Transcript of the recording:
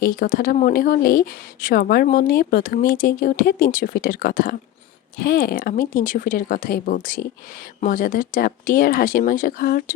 এই কথাটা মনে হলেই সবার মনে প্রথমেই জেগে ওঠে 300 ফিটের কথা। হ্যাঁ, আমি 300 ফিটের কথাই বলছি। মজাদার চাপটি আর হাঁসের মাংস খাওয়ার।